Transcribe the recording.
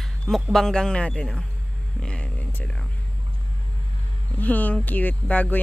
Mukbanggang natin, oh. Ayan, yun sila. Cute. Bago.